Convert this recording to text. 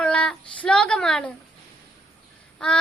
ഉള്ള ശ്ലോകമാണ്.